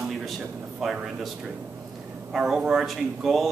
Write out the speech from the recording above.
Leadership in the fire industry. Our overarching goal